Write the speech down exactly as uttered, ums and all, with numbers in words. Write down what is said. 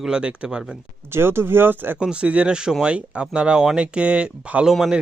দেখতে পারবেন। যেহেতু ভিউয়ার্স এখন সিজনের সময়, আপনারা অনেকে ভালো মানের।